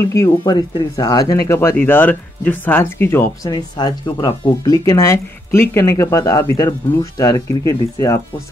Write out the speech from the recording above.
के ऊपर इस तरीके से आ जाने के बाद इधर जो सर्च की जो ऑप्शन है, सर्च के ऊपर आपको क्लिक करना है। क्लिक करने के बाद आप इधर blue star cricket इसे आपको।